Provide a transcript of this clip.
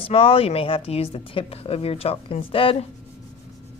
Small, you may have to use the tip of your chalk instead.